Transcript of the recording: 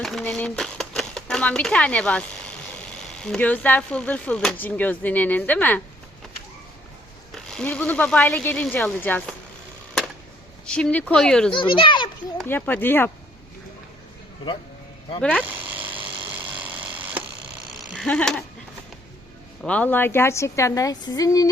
Ninenin. Tamam, bir tane bas. Gözler fıldır fıldır cin gözlünenin, değil mi? Nil, bunu babayla gelince alacağız. Şimdi koyuyoruz bunu. Dur bir daha yapayım. Yap hadi yap. Bırak. Tamam. Bırak. Vallahi gerçekten de sizin.